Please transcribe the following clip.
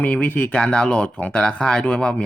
มีวิธีการดาวน์โหลดของแต่ละค่ายด้วยว่ามี